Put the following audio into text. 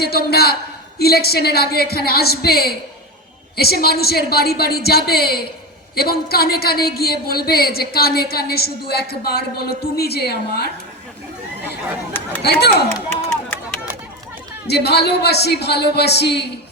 তোমরা ইলেকশনের আগে এখানে আসবে, এসে মানুষের বাড়ি বাড়ি যাবে এবং কানে কানে গিয়ে বলবে যে কানে কানে শুধু একবার বলো তুমি যে আমার, তাই তো, যে ভালোবাসি ভালোবাসি।